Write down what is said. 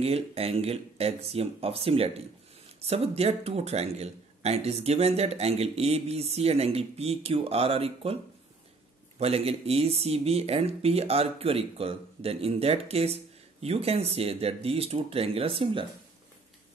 Angle axiom of similarity. Suppose there are two triangles and it is given that angle ABC and angle PQR are equal, while angle ACB and PRQ are equal. Then in that case you can say that these two triangles are similar.